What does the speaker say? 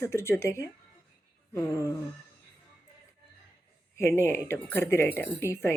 ಅದ್ರ ಜೊತೆಗೆ ಎಣ್ಣೆ ಐಟಮ್, ಕರ್ದಿರೋ item, deep fry.